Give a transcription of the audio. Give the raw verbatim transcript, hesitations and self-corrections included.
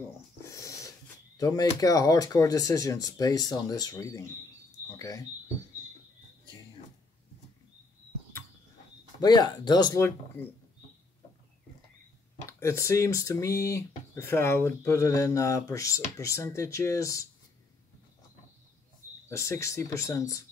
Don't make uh, hardcore decisions based on this reading. Okay. Yeah. But yeah, it does look... It seems to me, if I would put it in uh, per percentages, a sixty percent.